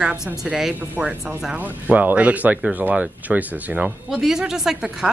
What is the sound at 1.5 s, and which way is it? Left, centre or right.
Speech, centre.